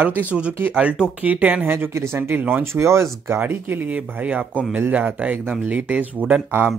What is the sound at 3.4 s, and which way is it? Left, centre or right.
Speech, right.